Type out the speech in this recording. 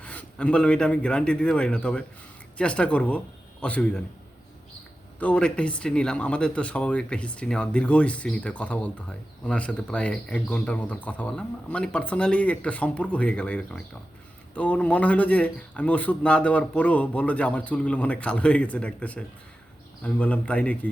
আমি বললাম এটা আমি গ্যারান্টি দিতে পারি না, তবে চেষ্টা করব, অসুবিধা নেই। তো ওর একটা হিস্ট্রি নিলাম। আমাদের তো স্বাভাবিক একটা হিস্ট্রি নেওয়া, দীর্ঘ হিস্ট্রি নিতে কথা বলতে হয়। ওনার সাথে প্রায় 1 ঘন্টার মতন কথা বললাম, মানে পার্সোনালি একটা সম্পর্ক হয়ে গেল এরকম একটা। তো ওর মনে হলো যে আমি ওষুধ না দেওয়ার পরেও বললো যে আমার চুলগুলো মনে কালো হয়ে গেছে ডাক্তার সাহেব। আমি বললাম তাই নাকি?